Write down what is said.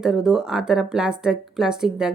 ತರೋದು ಆ ಥರ ಪ್ಲಾಸ್ಟಿಕ್ದಾಗ.